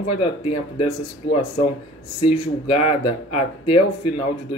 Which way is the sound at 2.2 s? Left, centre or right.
Left.